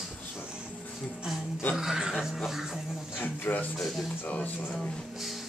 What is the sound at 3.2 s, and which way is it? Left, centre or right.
Speech, left.